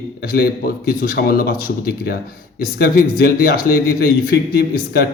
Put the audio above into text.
আসলে কিছু সামান্য পার্শ্ব প্রতিক্রিয়া। স্কারফিক্স জেলটি আসলে এটি একটা ইফেক্টিভ স্কার।